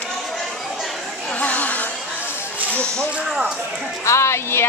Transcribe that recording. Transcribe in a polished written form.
You pulled it off. Yeah.